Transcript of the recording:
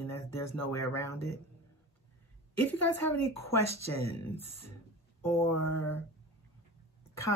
There's no way around it. If you guys have any questions or